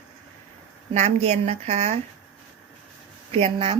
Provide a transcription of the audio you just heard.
น้ำเย็นนะคะ เปลี่ยนน้ำ